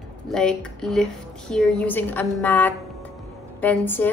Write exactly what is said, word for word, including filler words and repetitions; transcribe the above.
Like, lift here using a matte pencil.